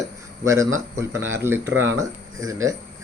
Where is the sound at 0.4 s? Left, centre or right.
Centre.